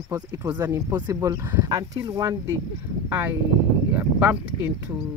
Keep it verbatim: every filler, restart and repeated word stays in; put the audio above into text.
It was an impossible until one day I bumped into.